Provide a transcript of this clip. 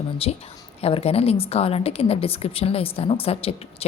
నుంచి. ఎవరికైనా లింక్స్ కావాలంటే కింద డిస్క్రిప్షన్లో ఇస్తాను, ఒకసారి చెక్.